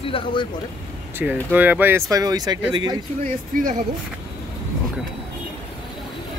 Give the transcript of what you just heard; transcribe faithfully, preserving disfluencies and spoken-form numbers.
দেখাবো এরপরে। ঠিক আছে, তো এবার এস ফাইভ ওই সাইডটা দেখিয়ে দিই। ছিল, এস থ্রি দেখাবো। ওকে।